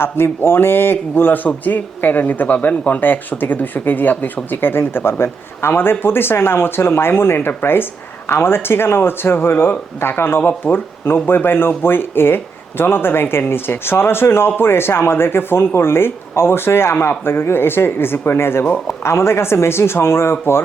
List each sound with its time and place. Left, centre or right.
0.0 s speech: left